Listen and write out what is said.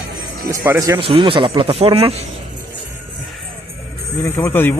¿Qué les parece? Ya nos subimos a la plataforma. Miren qué bonito dibujo.